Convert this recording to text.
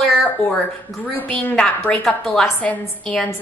Or grouping that break up the lessons and